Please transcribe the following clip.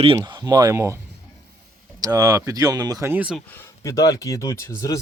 Маємо підйомний механізм, педальки йдуть з